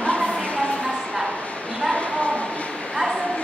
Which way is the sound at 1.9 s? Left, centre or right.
Left.